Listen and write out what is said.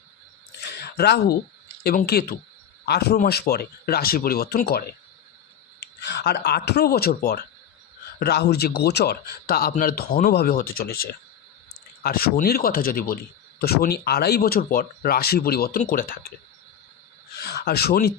রাহু এবং কেতু 18 মাস পরে রাশি পরিবর্তন করে। আর 18 বছর পর রাহুর যে গোচর তা আপনার ধনভাবে হতে চলেছে। আর শনির কথা যদি বলি, তো শনি 2.5 বছর পর রাশি পরিবর্তন করে থাকে। আর শনি